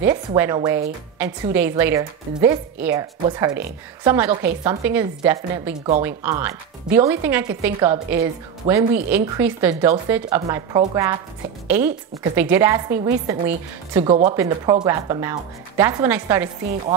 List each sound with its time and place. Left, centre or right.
0.0 s a woman's voice: centre
14.0 s a woman's voice: centre